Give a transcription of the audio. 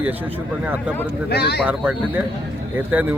यशस्वीपणे आतापर्यंत त्यांनी पार पाडलेली आहे. येत्या.